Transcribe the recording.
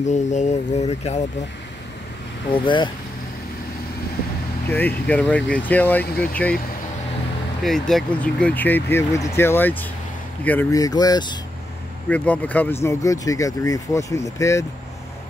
Lower rotor caliper, all there. Okay, you got a right rear taillight in good shape. Okay, deck lid's in good shape here with the taillights. You got a rear glass. Rear bumper cover's no good, so you got the reinforcement in the pad.